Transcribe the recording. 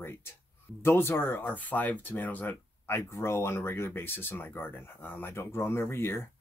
Those are our 5 tomatoes that I grow on a regular basis in my garden. I don't grow them every year.